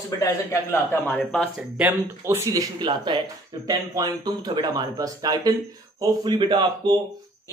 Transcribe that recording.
बेटा ऐसा क्या कहलाता है हमारे पास, डैम्प्ड ऑसिलेशन कहलाता है, जो 10.2 था बेटा हमारे पास टाइटल। होपफुली बेटा आपको।